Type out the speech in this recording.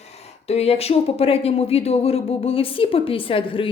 То якщо в попередньому відео вироби були всі по 50 гривень,